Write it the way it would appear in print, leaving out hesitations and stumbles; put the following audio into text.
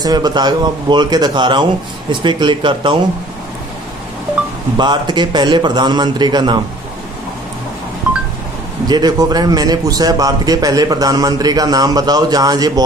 मैं बोल के दिखा रहा हूँ, इस पर क्लिक करता हूँ। भारत के पहले प्रधानमंत्री का नाम। ये देखो फ्रेंड, मैंने पूछा है भारत के पहले प्रधानमंत्री का नाम बताओ, जहां ये।